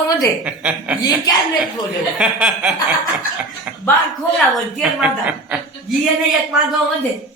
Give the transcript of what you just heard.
વધે. એ ક્યાં નથી ખોલે, બાર ખોલાવો 13 વાંધા. ઈ એને એક વાંધો વધે.